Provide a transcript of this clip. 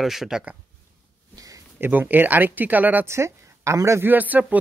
১১০০ টাকা। এবং এর আরেকটি কালার আছে। আমরা ভিউয়ার্সরা।